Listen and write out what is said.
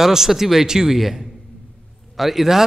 सरस्वती बैठी हुई है और इधर।